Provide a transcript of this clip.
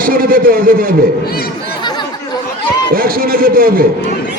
অ্যাকশনে যেতে হবে, অ্যাকশনে যেতে হবে।